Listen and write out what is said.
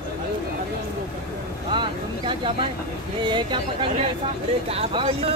हाँ, तुम क्या जब है ये क्या पकड़ लिया ऐसा? अरे क्या?